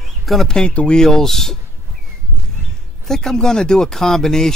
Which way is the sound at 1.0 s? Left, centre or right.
Centre.